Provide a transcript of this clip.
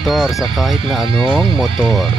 Sa kahit na anong motor.